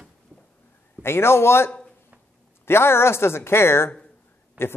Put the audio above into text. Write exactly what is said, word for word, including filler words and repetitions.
And you know what? The I R S doesn't care if